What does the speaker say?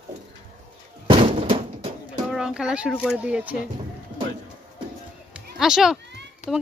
সব রং খেলা শুরু করে দিয়েছে। আসো।